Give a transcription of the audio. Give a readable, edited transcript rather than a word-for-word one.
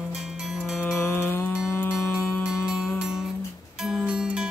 (no speech)